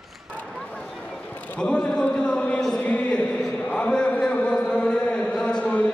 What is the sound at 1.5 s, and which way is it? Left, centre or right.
A man's voice, centre.